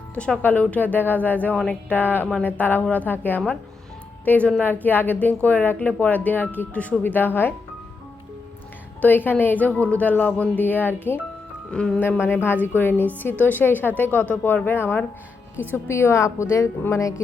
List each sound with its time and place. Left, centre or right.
0.1 s a woman's voice: left
4.6 s a woman's voice: left
9.0 s a woman's voice: left
11.7 s a woman's voice: centre
11.9 s a woman's voice: left
15.7 s a woman's voice: left